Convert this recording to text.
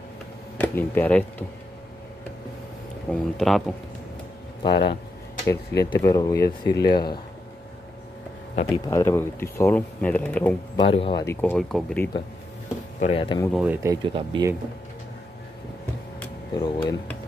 Limpiar esto con un trapo para el cliente, pero voy a decirle a mi padre porque estoy solo. Me trajeron varios abanicos hoy con gripa, pero ya tengo uno de techo también. Pero bueno.